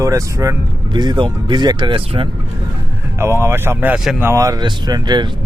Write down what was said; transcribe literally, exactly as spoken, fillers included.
Restaurant, busy তো busy একটা restaurant, এবং আমার সামনে আছেন আমার রেস্টুরেন্টের।